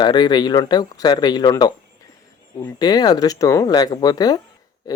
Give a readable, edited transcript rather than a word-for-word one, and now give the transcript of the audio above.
రొయ్యలు ఉంటాయి, ఒక్కొక్కసారి రొయ్యలు ఉండవు. ఉంటే అదృష్టం, లేకపోతే.